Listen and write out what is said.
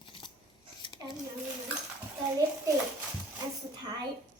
ยังยังยังจะเล็บติดอันสุดท้าย